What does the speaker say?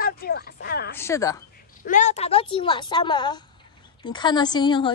到今晚上了。是的。没有打到今晚上吗？你看到星星和。